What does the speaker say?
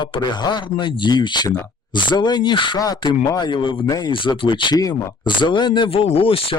Прегарна дівчина. Зелені шати маяли в неї за плечима, зелене волосся.